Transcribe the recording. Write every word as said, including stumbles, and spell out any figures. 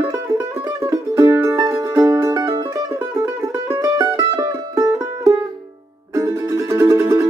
(no speech)